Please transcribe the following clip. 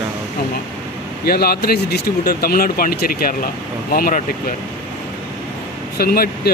ஆமாம், we are authorised distributor Tamil Nadu, Pondicherry, Kerala, Vamara Techwear. So இந்த மாதிரி.